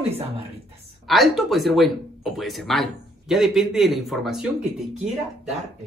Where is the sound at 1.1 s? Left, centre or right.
Centre.